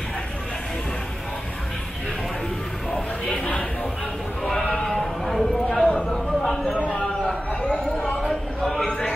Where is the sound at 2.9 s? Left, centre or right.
Left.